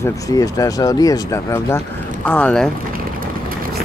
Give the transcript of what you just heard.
Że przyjeżdża, że odjeżdża, prawda? Ale